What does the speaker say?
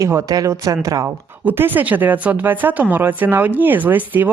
І готелю «Централ». У 1920 році на одній із листівок